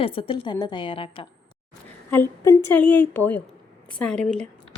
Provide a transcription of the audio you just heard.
രസത്തിൽ തന്നെ തയ്യാറാക്കാം. അല്പം ചളിയായി പോയോ? സാരമില്ല.